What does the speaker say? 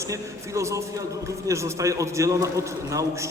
Filozofia również zostaje oddzielona od nauk.